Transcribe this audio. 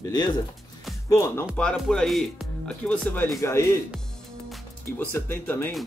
Beleza? Bom, não para por aí. Aqui você vai ligar ele e você tem também